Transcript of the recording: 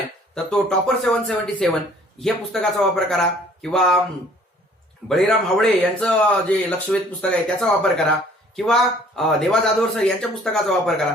तर तो टॉपर 777 हे पुस्तकाचा वापर करा किंवा बळीराम हावळे यांचं जे लक्षवेध पुस्तक आहे त्याचा वापर करा किंवा देवा जाधव सर यांच्या पुस्तकाचा वापर करा.